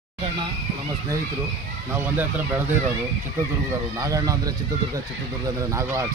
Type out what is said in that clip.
ನಾಗಣ್ಣ ನಮ್ಮ ಸ್ನೇಹಿತರು, ನಾವು ಒಂದೇ ಹತ್ರ ಬೆಳೆದಿರೋರು, ಚಿತ್ರದುರ್ಗದವರು. ನಾಗಣ್ಣ ಅಂದರೆ ಚಿತ್ರದುರ್ಗ, ಚಿತ್ರದುರ್ಗ ಅಂದರೆ.